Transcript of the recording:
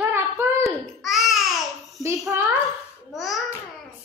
For apple. B for.